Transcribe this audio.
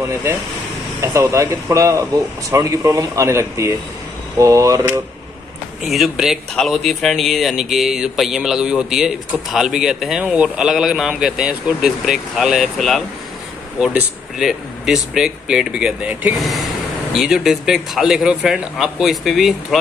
होने से ऐसा होता है कि थोड़ा वो साउंड की प्रॉब्लम आने लगती है। और ये जो ब्रेक थाल होती है फ्रेंड, ये यानी कि जो पहिए में लगी हुई होती है, इसको थाल भी कहते हैं और अलग अलग नाम कहते हैं इसको। डिस्क ब्रेक थाल है फ़िलहाल, और disc brake plate भी कहते हैं, ठीक है। ये जो डिस्क ब्रेक थाल देख रहे हो फ्रेंड, आपको इस पर भी थोड़ा